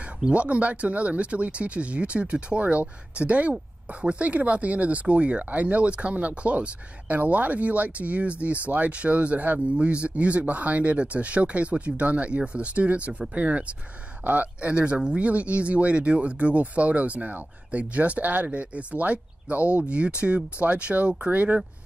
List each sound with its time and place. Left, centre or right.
0.3 s speech: right